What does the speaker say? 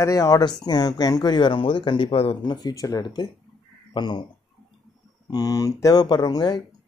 நிறைய orders enquiry வரும்போது கண்டிப்பாக அது வந்து ஃப்யூச்சரில் எடுத்து பண்ணுவோம். தேவைப்படுறவங்க.